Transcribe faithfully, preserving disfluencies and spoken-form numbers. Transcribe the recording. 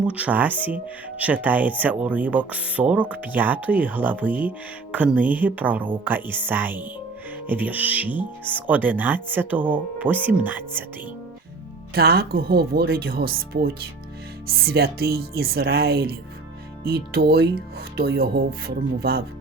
Часі читається уривок сорок п'ятої глави книги пророка Ісаї, вірші з одинадцятого по сімнадцятий. Так говорить Господь, святий Ізраїлів, і той, хто його вформував.